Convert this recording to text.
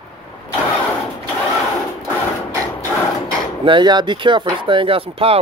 Now you got to be careful, this thing got some power.